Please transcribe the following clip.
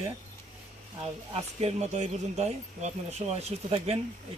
আর আজকের মতো এই পর্যন্তই। তো আপনারা সবাই সুস্থ থাকবেন। এই।